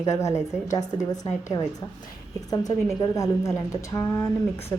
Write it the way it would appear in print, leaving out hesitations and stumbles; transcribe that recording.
घालायचं आहे, जास्त दिवस नाही ठेवायचा. 1 चमचा विनेगर घालून झाल्यानंतर छान मिक्स.